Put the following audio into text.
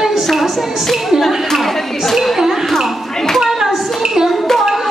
说声新年好，新年好，快乐新年多。